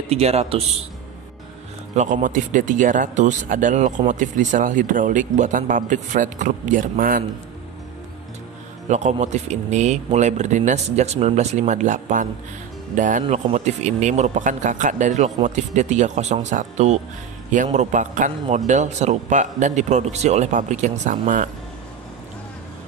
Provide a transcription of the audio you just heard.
300. Lokomotif D300 adalah lokomotif diesel hidrolik buatan pabrik Fred Krupp Jerman. Lokomotif ini mulai berdinas sejak 1958 dan lokomotif ini merupakan kakak dari lokomotif D301 yang merupakan model serupa dan diproduksi oleh pabrik yang sama.